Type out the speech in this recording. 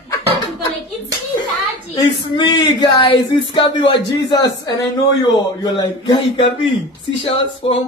Tuko like, it's me, Taji. It's me, guys. It's Kabi wa Jesus. And I know you're like, Guy Kabi, see showers form.